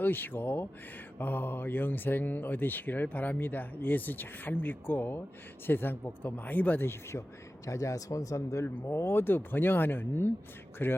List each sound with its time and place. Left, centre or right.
0.0 s speech: left
7.7 s speech: left